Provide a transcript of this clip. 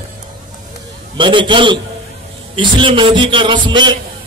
मैंने कल इसलिए मेहंदी का रस्म में।